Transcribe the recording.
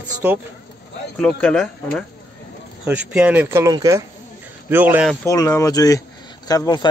Stop knopkalar mana. Xo'sh, Pioneer kolonka. Bu yoqlar ham polni hamma joyi karbon.